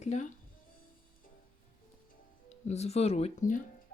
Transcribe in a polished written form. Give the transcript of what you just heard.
Петля, зворотня.